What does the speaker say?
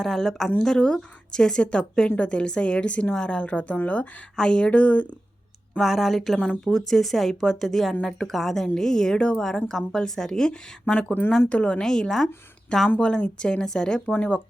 వారాల్లో అందరూ చేసే తప్పేంటో తెలుసా? 7 శనివారాల వ్రతంలో ఆ 7 వారాలు ఇట్లా మనం పూజ చేసి అయిపోతుంది అన్నట్టు కాదండి. ఏడో వారం కంపల్సరీ మనకున్నంతలోనే ఇలా తాంబూలం ఇచ్చైనా సరే, పోనీ.